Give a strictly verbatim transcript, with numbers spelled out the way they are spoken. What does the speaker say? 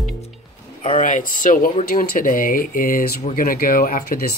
All right, so what we're doing today is we're gonna go after this.